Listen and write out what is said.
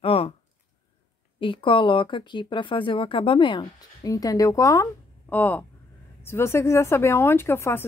Ó. E coloca aqui pra fazer o acabamento. Entendeu como? Ó, se você quiser saber onde que eu faço